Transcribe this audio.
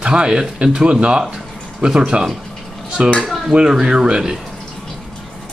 Tie it into a knot with her tongue. So whenever you're ready.